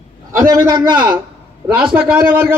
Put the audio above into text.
అదేవిధంగా రాష్ట్ర కార్యవర్గ.